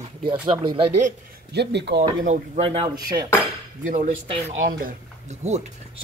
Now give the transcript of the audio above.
The assembly like this, just because, you know, right now the chef, you know, they stand on the wood.